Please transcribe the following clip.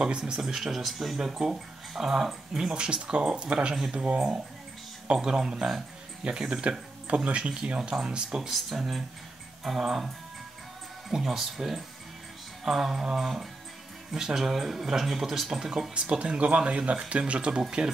Powiedzmy sobie szczerze, z playbacku, a mimo wszystko wrażenie było ogromne, jak gdyby te podnośniki ją tam spod sceny uniosły. A myślę, że wrażenie było też spotęgowane jednak tym, że to był pierwszy.